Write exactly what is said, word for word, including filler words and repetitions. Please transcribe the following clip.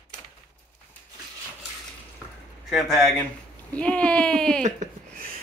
Champagne. Yay!